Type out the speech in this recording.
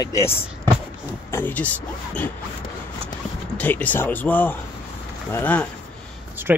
Like this. And you just take this out as well, like that. Straight.